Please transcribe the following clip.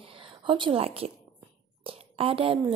Hope you like it. Adam.